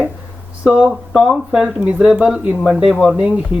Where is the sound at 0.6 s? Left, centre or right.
Centre.